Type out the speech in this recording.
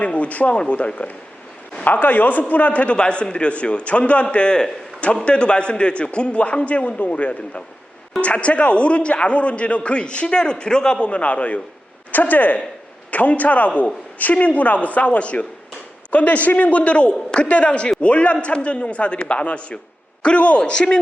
대한민국은 추앙을 못 할 거예요. 아까 여수분한테도 말씀드렸죠. 전두환 때, 전 때도 말씀드렸죠. 군부 항쟁운동으로 해야 된다고. 자체가 옳은지 안 옳은지는 그 시대로 들어가 보면 알아요. 첫째, 경찰하고 시민군하고 싸웠슈. 그런데 시민군들은 그때 당시 월남 참전용사들이 많았슈. 그리고 시민